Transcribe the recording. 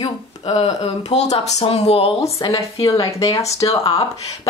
You pulled up some walls and I feel like they are still up.